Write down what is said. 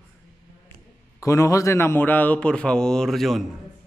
Con ojos de enamorado, por favor, John.